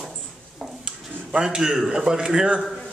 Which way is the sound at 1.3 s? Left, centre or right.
Centre.